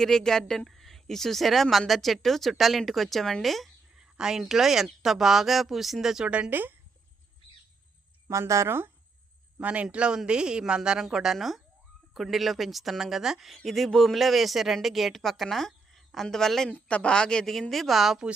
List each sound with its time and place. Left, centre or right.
0.0 s speech: centre
3.9 s a woman's voice: centre
6.2 s speech: right
6.5 s speech: right
8.3 s speech: right
9.6 s a man's voice: right; by 16.6 s centre
16.6 s speech: left; by 18.3 s centre